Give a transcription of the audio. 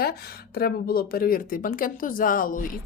Треба було перевірити і банкетну залу, і